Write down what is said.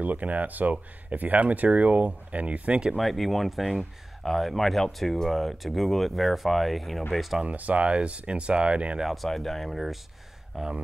Looking at. So if you have material and you think it might be one thing, it might help to Google it, verify, you know, based on the size, inside and outside diameters.